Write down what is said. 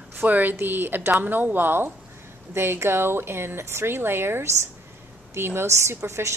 For the abdominal wall, they go in three layers. The most superficial